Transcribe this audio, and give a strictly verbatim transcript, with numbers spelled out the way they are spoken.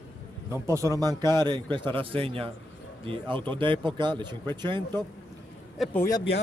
Non possono mancare in questa rassegna di auto d'epoca le cinquecento e poi abbiamo